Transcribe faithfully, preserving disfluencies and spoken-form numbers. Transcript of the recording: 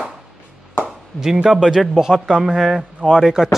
जिनका बजट बहुत कम है और एक अच्छा।